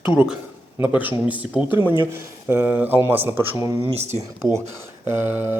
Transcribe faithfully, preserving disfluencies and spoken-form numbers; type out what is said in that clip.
Турок на першому місці по утриманню, е, Алмаз на першому місці по е,